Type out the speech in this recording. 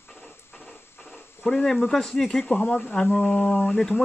これね、昔ね、結構ね、友